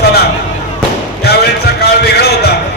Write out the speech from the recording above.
असताना त्यावेळेचा काळ वेगळा होता.